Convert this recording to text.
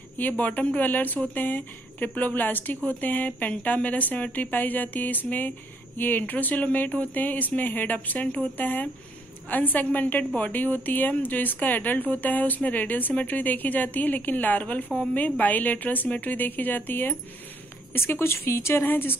ये bottom dwellers होते हैं, ट्रिप्लोब्लास्टिक होते हैं, पेंटामेरस सिमेट्री पाई जाती है इसमें। ये इंट्रोसिलोमेट होते हैं, इसमें हेड एब्सेंट होता है, अनसेगमेंटेड बॉडी होती है। जो इसका एडल्ट होता है उसमें रेडियल सिमेट्री देखी जाती है, लेकिन लार्वल फॉर्म में बाइलेटरल सिमेट्री देखी जाती है। इसके कुछ फीचर हैं जिसको